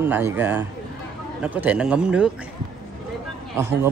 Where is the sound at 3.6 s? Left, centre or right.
Centre.